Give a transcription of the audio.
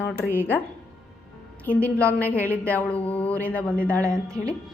ನೋಡ್ರಿ, ಈಗ ಹಿಂದಿನ ಬ್ಲಾಗ್ನಾಗ ಹೇಳಿದ್ದೆ ಅವಳು ಊರಿಂದ ಬಂದಿದ್ದಾಳೆ ಅಂಥೇಳಿ.